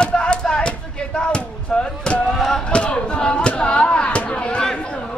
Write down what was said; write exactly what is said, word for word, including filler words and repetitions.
打打，一直给他五成折。五成折。